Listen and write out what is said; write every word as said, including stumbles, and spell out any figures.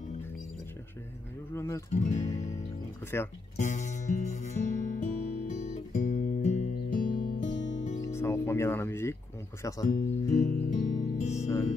Je cherchais, je me trouver. On peut faire. Ça rentre moins bien dans la musique. On peut faire ça. Sol.